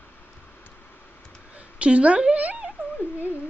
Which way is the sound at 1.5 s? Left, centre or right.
Right.